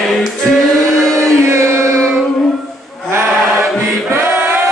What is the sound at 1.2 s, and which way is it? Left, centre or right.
Chant, right.